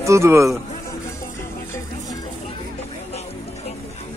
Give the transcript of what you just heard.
Tudo, mano.